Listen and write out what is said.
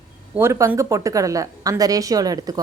ஒரு பங்கு பொட்டுக்கடலை, அந்த ரேஷியோவில் எடுத்துக்கோங்க.